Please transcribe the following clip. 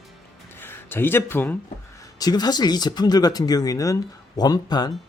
자, 이 제품 지금 사실 이 제품들 같은 경우에는 원판